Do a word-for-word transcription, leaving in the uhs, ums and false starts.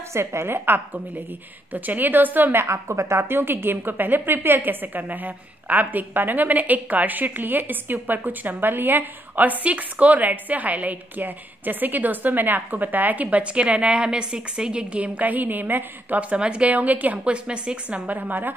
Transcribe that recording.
सबसे पहले आपको मिलेगी। तो चलिए दोस्तों, मैं आपको बताती हूँ कि गेम को पहले प्रिपेयर कैसे करना है। आप देख पा रहे होंगे मैंने एक कार्ड शीट ली है, इसके ऊपर कुछ नंबर लिया है और सिक्स को रेड से हाईलाइट किया है। जैसे कि दोस्तों मैंने आपको बताया कि बच के रहना है हमें सिक्स से, ये गेम का ही नेम है, तो आप समझ गए होंगे कि हमको इसमें सिक्स नंबर हमारा।